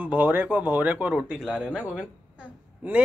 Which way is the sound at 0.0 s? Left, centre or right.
Right.